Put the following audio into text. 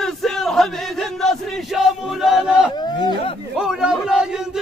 يصير حبيب الناس ريشة مولانا ولا.